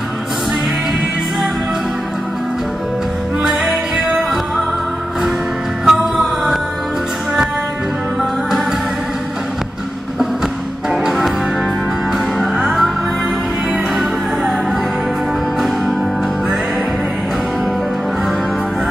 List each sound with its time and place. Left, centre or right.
3.4 s music: centre
5.9 s music: centre
8.2 s music: centre
10.9 s music: centre